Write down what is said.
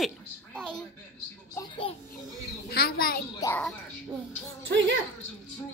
How about the Here.